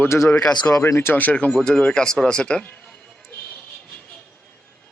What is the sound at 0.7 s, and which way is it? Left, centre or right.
Speech, left.